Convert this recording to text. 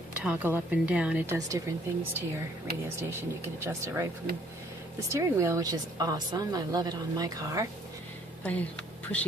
Toggle up and down, it does different things to your radio station. You can adjust it right from the steering wheel, which is awesome. I love it on my car. By pushing